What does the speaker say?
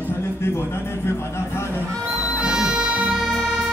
Tell him the gun and every man a call him.